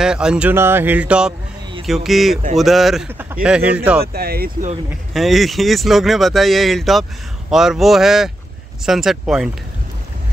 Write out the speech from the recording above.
है Anjuna hill top, क्योंकि उधर है हिल टॉप। इस लोग ने बताया ये हिल टॉप, और वो है सनसेट पॉइंट।